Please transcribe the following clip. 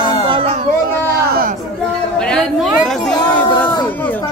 Angola! Good morning! Brazil, Brazil.